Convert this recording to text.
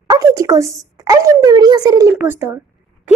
Ok, chicos, alguien debería ser el impostor.